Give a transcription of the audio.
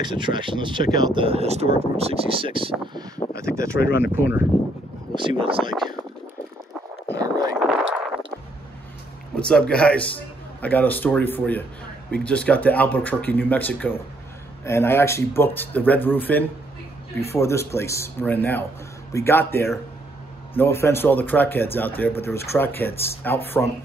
Next attraction, let's check out the historic Route 66. I think that's right around the corner. We'll see what it's like. All right. What's up, guys? I got a story for you. We just got to Albuquerque, New Mexico, and I actually booked the Red Roof Inn before this place we're in now. We got there. No offense to all the crackheads out there, but there was crackheads out front.